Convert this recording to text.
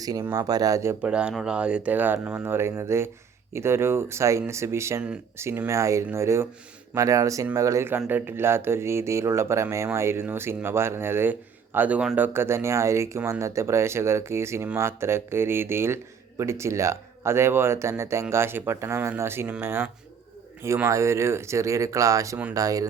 Cinema പരാജയപ്പെടാനുള്ള ആദ്യത്തെ കാരണമെന്ന് പറയുന്നത് ഇതൊരു സയൻസ് ഫിക്ഷൻ സിനിമയായിരുന്നു. ഒരു മലയാള സിനിമകളിൽ കണ്ടിട്ടില്ലാത്തൊരു രീതിയിലുള്ള പ്രമേയമായിരുന്നു സിനിമ പറഞ്ഞത്. അതുകൊണ്ടൊക്കെ തന്നെ ആയിരിക്കും അന്നത്തെ പ്രേക്ഷകർക്ക് ഈ സിനിമ അത്രയ്ക്ക് രീതിയിൽ പിടിച്ചില്ല. അതേപോലെ തന്നെ തെങ്കാശിപ്പട്ടണം എന്ന സിനിമയുമായൊരു ചെറിയൊരു ക്ലാഷും ഉണ്ടായിരുന്നു.